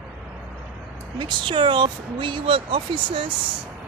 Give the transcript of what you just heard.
Mixture of WeWork offices.